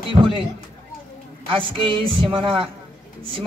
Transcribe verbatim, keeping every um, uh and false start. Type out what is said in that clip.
ফলে আজকে এই সীমানা।